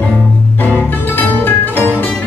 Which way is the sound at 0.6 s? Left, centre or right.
Left.